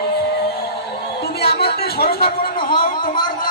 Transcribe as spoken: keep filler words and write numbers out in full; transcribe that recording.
তুমি আমাদের শরণাপন্ন হও, তোমার।